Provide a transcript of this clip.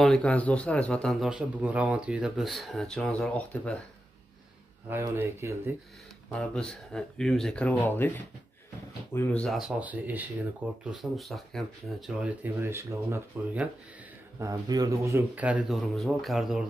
Alaykum, aziz do'stlar, aziz vatandoshlar. Bugun Ravon TVda biz Chilonzor Oqtepa rayoniga keldik. Mana biz uyimizga kirib oldik. Uyimizni asosiy eshigini ko'rib tursa, mustahkam, chiroyli temir eshiklar o'rnatib qo'yilgan. Bu yerda uzun koridorimiz bor. Koridor.